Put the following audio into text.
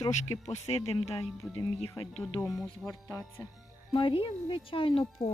Трошки посидимо, да, і будемо їхати додому, згортатися. Марія, звичайно, по.